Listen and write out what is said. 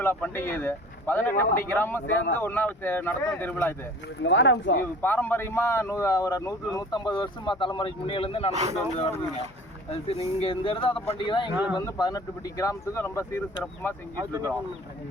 பண்டிகை இது. 18 பட்டி கிராமம் சேர்ந்து ஒன்றா நடத்தும் திருவிழா இது. இது பாரம்பரியமாக ஒரு 100 150 வருஷமா தலைமுறைக்கு முன்னிலிருந்து நடந்துட்டு வந்து வருதுங்க. அது சரி, இங்கே இந்த இடத்த பண்டிகை தான் எங்களுக்கு வந்து 18 பட்டி கிராமத்துக்கு ரொம்ப சீர் சிறப்புமாக செஞ்சுட்டு இருக்கிறோம்.